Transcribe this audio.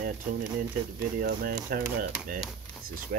Tuning into the video, man. Turn up, man. Subscribe.